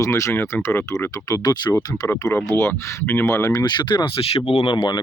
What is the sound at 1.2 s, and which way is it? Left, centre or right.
Speech, left.